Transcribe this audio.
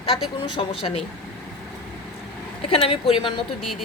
তাতে কোনো সমস্যা নেই। এখানে আমি পরিমাণ মতো দিয়ে।